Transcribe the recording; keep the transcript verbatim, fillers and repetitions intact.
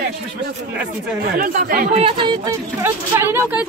باش باش تنعس انت هنايا. خويا تيتبعوا علينا.